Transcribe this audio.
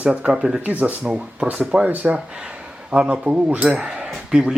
Капелек і заснув. Просипаюся, а на полу вже пів.